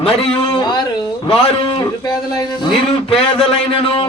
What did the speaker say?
మరియు వారు వారు నిరుపేదలైనను. నిరుపేదలైనను.